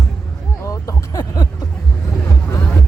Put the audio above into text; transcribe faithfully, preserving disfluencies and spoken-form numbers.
โอ้ตก